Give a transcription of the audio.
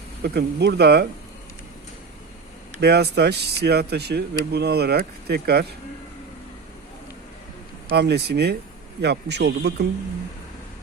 Bakın burada beyaz taş, siyah taşı ve bunu alarak tekrar hamlesini yapmış oldu. Bakın.